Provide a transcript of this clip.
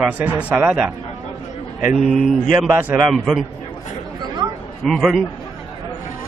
Français, c'est salada. En Yemba sera mveng. Mveng.